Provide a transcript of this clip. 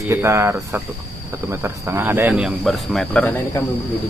Sekitar 1,5 meter, ada yang baru semeter. Karena ini kan belum.